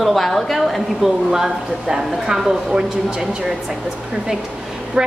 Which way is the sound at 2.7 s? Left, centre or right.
Right.